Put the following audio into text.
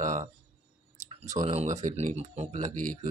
सो जाऊँगा, फिर नहीं भूख लगी। फिर।